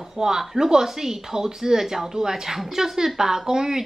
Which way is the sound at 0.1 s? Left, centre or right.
Centre.